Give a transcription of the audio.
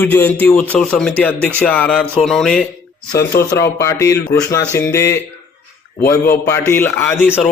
जयंती उत्सव समिती अध्यक्ष RR Sonawane, Santoshrao Patil, Krishna Shinde, Vaibhav Patil आदी सर्व.